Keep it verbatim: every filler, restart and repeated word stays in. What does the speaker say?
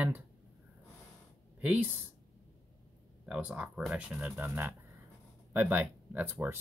And peace. That was awkward. I shouldn't have done that. Bye-bye. That's worse.